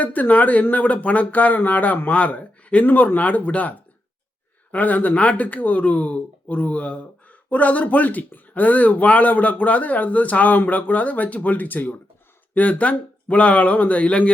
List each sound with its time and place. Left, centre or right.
0.0 s speech: left